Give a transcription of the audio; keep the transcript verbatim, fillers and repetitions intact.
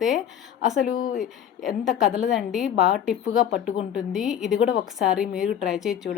అసలు ఎంత కదలదండి, బాగా టిఫ్గా పట్టుకుంటుంది. ఇది కూడా ఒకసారి మీరు ట్రై చేసి చూడండి.